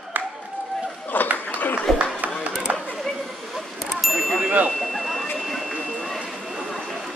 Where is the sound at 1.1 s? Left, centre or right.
Left.